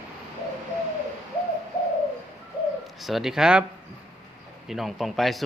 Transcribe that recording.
สวัสดีครับ พี่น้องป้องปาย